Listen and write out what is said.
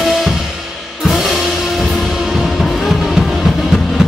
(no speech)